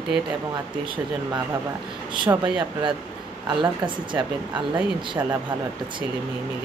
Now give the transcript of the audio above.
এবং আত্মীয় স্বজন, মা বাবা সবাই আপনারা আল্লাহর কাছে যাবেন, আল্লাহ ইনশাআল্লাহ ভালো একটা ছেলে মেয়ে মিলিয়ে।